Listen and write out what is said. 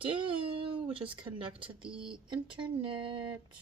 do, which is connect to the internet.